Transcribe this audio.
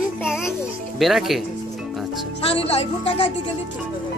বেড়াকে। আচ্ছা।